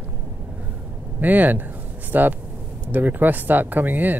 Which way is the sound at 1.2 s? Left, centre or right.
Right.